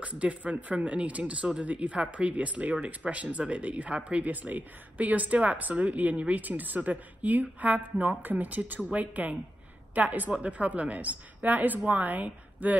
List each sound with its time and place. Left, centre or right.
0.0 s speech: right